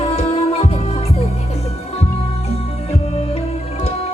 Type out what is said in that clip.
มอบเป็นความสุขให้กับทุกท่าน